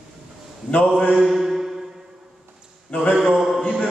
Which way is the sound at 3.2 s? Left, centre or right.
Centre.